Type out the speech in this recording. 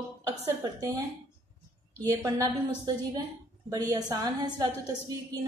अक्सर पढ़ते हैं, ये पढ़ना भी मुस्तहब है, बड़ी आसान है सलात तस्बीह की।